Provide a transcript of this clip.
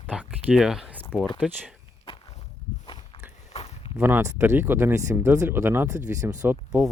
Так, Kia Sportage. 12 рік, 1,7 дизель, 11 800 по.